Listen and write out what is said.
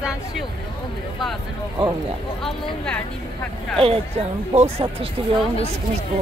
Bazen şey oluyor, oluyor, bazen olmuyor. Olmuyor. O Allah'ın verdiği bir takdir artık. Evet canım, bol satış diliyorum, rızkınız bol.